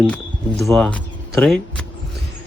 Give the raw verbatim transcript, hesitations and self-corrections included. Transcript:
Два, три.